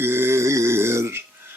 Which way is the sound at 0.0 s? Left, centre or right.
Right.